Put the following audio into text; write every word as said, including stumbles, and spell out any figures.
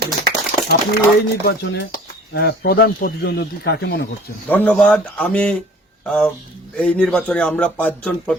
আপনি এই নির্বাচনে আহ, প্রধান প্রতিদ্বন্দ্বী কাকে মনে করছেন? ধন্যবাদ। আমি আহ, এই নির্বাচনে আমরা পাঁচজন।